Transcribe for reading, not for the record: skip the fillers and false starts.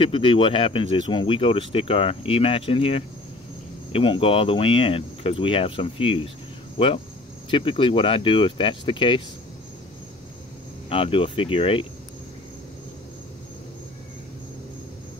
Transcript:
Typically what happens is when we go to stick our eMatch in here, it won't go all the way in because we have some fuse. Well, typically what I do if that's the case, I'll do a figure eight.